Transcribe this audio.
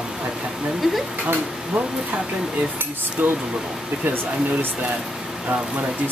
Pipetmen. What would happen if you spilled a little? Because I noticed that when I do